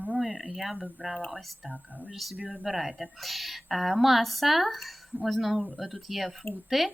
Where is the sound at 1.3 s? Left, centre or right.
Centre.